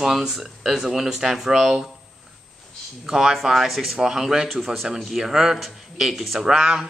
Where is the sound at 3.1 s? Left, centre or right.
Centre.